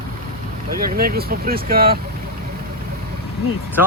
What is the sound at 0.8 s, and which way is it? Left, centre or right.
Speech, right.